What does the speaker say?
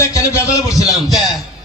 কেন বেজালে পড়ছিলাম।